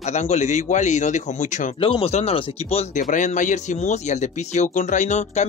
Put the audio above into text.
A Dango le dio igual y no dijo mucho. Luego mostraron a los equipos de Brian Myers y Moose y al de PCO con Rhino.